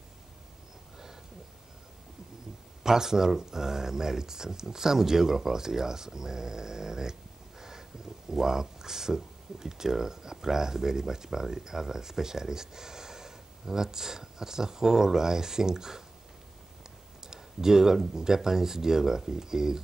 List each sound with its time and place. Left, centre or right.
2.8 s speech: centre
17.3 s speech: centre